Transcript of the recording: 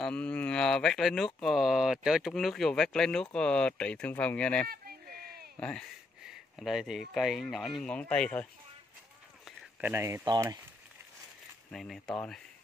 Vét lấy nước, chơi chút nước vô vét lấy nước trị thương phong nha anh em. Đấy. Ở đây thì cây nhỏ như ngón tay thôi. Cái này to này. Này này to này.